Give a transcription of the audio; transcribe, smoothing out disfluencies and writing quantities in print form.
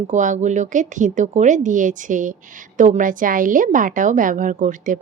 কোয়াগুলোকে থেঁতো করে দিয়েছে। তোমরা চাইলে বাটাও ব্যবহার করতে।